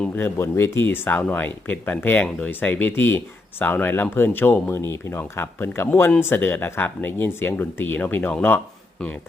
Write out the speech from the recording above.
บนเวทีสาวน้อยเพชรบ้านแพง โดยใส่เวทีสาวน้อยลำเพลินโชว์มื้อนี้พี่น้องครับ เพิ่นก็ม่วนสะเดิดนะครับ ได้ยินเสียงดนตรีเนาะพี่น้องเนาะ